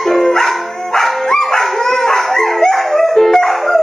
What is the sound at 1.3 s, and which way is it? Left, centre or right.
Dog, centre.